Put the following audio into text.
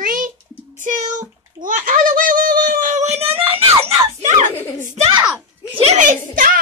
3, 2, 1. Oh, wait, wait, wait, wait, wait, no, no, no, no, stop! Stop! Jimmy, stop!